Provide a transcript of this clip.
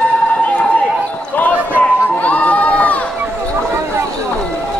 谷口康介。